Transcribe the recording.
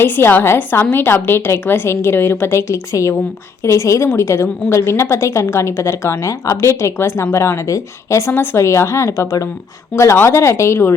கடைசியாக submit update request என்கிற விருப்பத்தை கிளிக் செய்யவும். இதை செய்து முடித்ததும் உங்கள் விண்ணப்பத்தை கண்காணிப்பதற்கான அப்டேட் ரெக்வஸ்ட் நம்பரானது SMS வழியாக அனுப்பப்படும். உங்கள் ஆதார் அட்டையில் உள்ள.